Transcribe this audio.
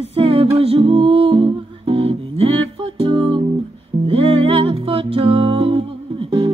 Ces beaux jours, une photo, la photo.